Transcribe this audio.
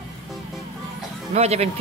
ไม่ว่าจะเป็น